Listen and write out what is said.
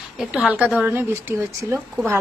একটু হালকা ধরনের বৃষ্টি হচ্ছিল, খুব।